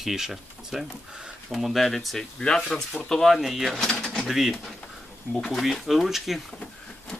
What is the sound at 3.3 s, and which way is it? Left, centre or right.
Speech, centre.